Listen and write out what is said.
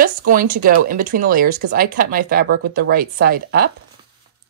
Just going to go in between the layers because I cut my fabric with the right side up.